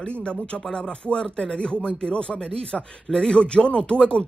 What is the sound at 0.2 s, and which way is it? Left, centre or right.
Speech, left.